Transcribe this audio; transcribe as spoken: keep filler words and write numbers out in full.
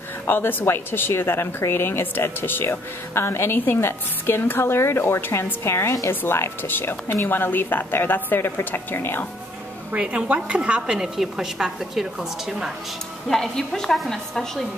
All this white tissue that I'm creating is dead tissue. Um, anything that's skin colored or transparent is live tissue, and you wanna leave that there. That's there to protect your nail. Right, and what can happen if you push back the cuticles too much? Yeah, if you push back and especially